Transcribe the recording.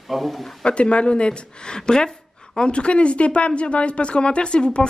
Pas beaucoup. Oh, t'es malhonnête. Bref, en tout cas, n'hésitez pas à me dire dans l'espace commentaire si vous pensez